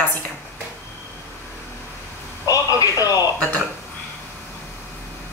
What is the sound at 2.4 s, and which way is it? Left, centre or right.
Speech, left.